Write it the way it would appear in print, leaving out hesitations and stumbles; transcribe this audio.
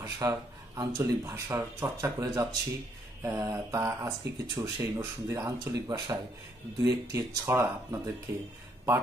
ভাষার, আঞ্চলিক ভাষার চর্চা করে যাচ্ছি। তা আজকে কিছু সেই নরসিংদীর আঞ্চলিক ভাষায় দু একটি ছড়া আপনাদেরকে পাঠ।